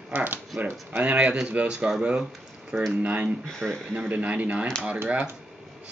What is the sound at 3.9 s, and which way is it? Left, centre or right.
Speech, right.